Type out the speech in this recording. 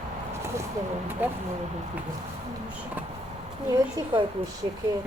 Красивенько, так, молодий піде. Ні, оці хай кущики.